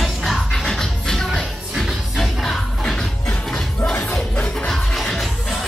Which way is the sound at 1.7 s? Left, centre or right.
Centre.